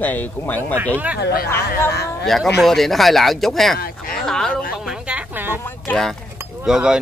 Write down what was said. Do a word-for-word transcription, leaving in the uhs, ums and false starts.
Này cũng mặn mà chị. Dạ có mưa thì nó hơi lợ một chút ha. Lợ luôn, còn mặn cát nè. Dạ. Rồi rồi.